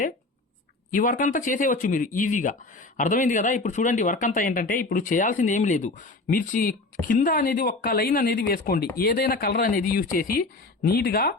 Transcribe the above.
ఈ వర్క్ అంతా చేసేయవచ్చు మీరు ఈజీగా. అర్థమైంది కదా? ఇప్పుడు చూడండి, వర్క్ అంతా ఏంటంటే ఇప్పుడు చేయాల్సింది ఏం లేదు. మీరు కింద అనేది ఒక్క లైన్ అనేది వేసుకోండి. ఏదైనా కలర్ అనేది యూజ్ చేసి నీట్గా.